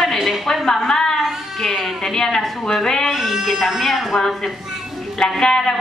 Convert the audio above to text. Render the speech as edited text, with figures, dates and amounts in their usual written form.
Bueno, y después mamás que tenían a su bebé y que también cuando se la cara.